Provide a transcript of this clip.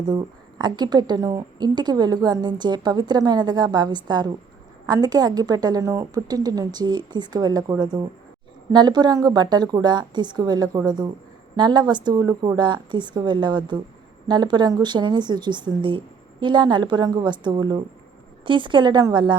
అగ్గిపెట్టెను ఇంటికి వెలుగు అందించే పవిత్రమైనదిగా భావిస్తారు. అందుకే అగ్గిపెట్టెలను పుట్టింటి నుంచి తీసుకువెళ్ళకూడదు. నలుపు రంగు బట్టలు కూడా తీసుకువెళ్ళకూడదు. నల్ల వస్తువులు కూడా తీసుకువెళ్ళవద్దు. నలుపు రంగు శనిని సూచిస్తుంది. ఇలా నలుపు రంగు వస్తువులు తీసుకెళ్లడం వల్ల.